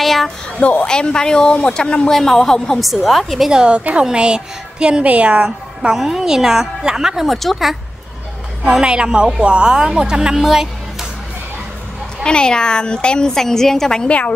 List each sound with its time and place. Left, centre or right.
0.0 s a sound: centre
0.6 s a woman's voice: left
2.8 s a woman's voice: centre
3.4 s speech: centre
5.9 s a woman's voice: centre
7.2 s a woman's voice: centre
8.6 s a woman's voice: centre
12.2 s a woman's voice: centre
14.0 s a woman's voice: left